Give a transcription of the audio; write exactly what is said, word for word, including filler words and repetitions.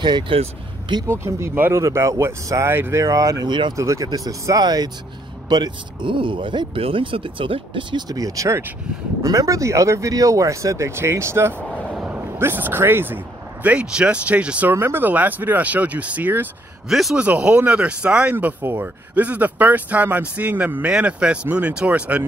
Okay, because people can be muddled about what side they're on, and we don't have to look at this as sides, but it's, ooh, are they building something? So this used to be a church. Remember the other video where I said they changed stuff? This is crazy. They just changed it. So remember the last video I showed you Sears? This was a whole nother sign before. This is the first time I'm seeing them manifest Moon and Taurus, a